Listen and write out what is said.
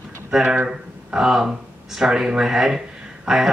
That are starting in my head. I